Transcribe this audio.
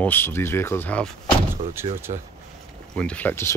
Most of these vehicles have. It's got a Toyota wind deflector.